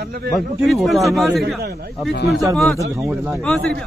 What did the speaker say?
बस पुट्ठी भी बहुत आने लगे। अब तीन चार बहुत घाव ला। 5 रुपया।